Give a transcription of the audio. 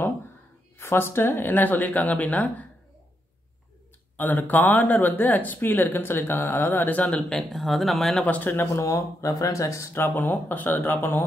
First என்ன சொல்லியிருக்காங்க அப்படின்னா, அதோட கார்னர் வந்து ஹெச்பியில் இருக்குன்னு சொல்லியிருக்காங்க. அதாவது ஹரிசாண்டல் பிளேன். அதாவது நம்ம என்ன ஃபஸ்ட்டு என்ன பண்ணுவோம், reference axis draw பண்ணுவோம். ஃபஸ்ட்டு அதை ட்ரா பண்ணுவோம்.